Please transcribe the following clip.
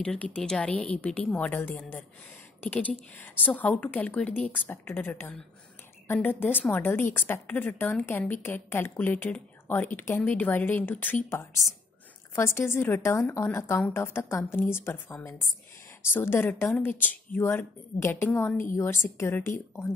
ਕੀਤੇ ਜਾ ਰਹੇ ਹੈ EPT model ਦੇ ਅੰਦਰ, ਠੀਕ ਹੈ ਜੀ। So how to calculate the expected return? Under this model, the expected return can be calculated or it can be divided into three parts. First is the return on account of the company's performance. So the return which you are getting on your security on